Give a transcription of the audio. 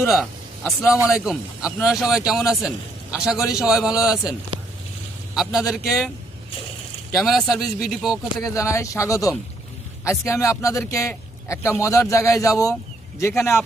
বন্ধুরা, আসসালামু আলাইকুম। আপনারা সবাই কেমন আছেন? আশা করি সবাই ভালো আছেন। আপনাদেরকে camera service BD পক্ষ থেকে জানাই স্বাগতম। আজকে আমি আপনাদেরকে একটা মজার জায়গায় যাব, যেখানে।